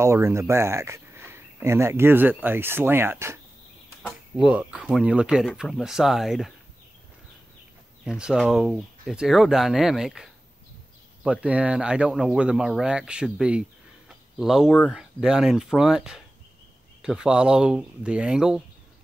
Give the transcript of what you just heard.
Taller in the back, and that gives it a slant look when you look at it from the side. And so it's aerodynamic, but then I don't know whether my rack should be lower down in front to follow the angle.